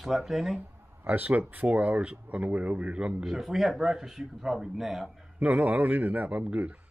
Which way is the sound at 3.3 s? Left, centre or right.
Centre.